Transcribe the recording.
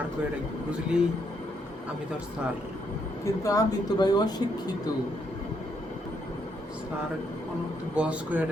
করে ডাকবি, বুঝলি? আমি তোর স্যার। কিন্তু আমি তো ভাই অশিক্ষিত। স্যার বস করে।